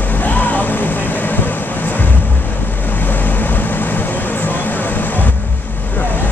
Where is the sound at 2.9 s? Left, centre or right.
Left.